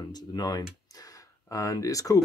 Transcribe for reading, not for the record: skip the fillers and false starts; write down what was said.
to the 9. And it's cool.